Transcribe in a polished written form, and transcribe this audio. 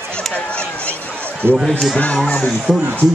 And 13. We'll take it down around the 32.